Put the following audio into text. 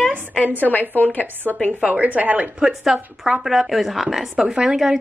And so my phone kept slipping forward, so I had to like put stuff, prop it up. It was a hot mess, but we finally got it